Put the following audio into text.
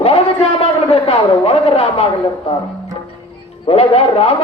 ಹೊರಗೆ ಜಾಮ ಆಗಲ್ಬೇಕಾದ್ರೆ ಒಳಗ ರಾಮ ಆಗಲಿ ಅಂತಾರ. ಒಳಗ ರಾಮ.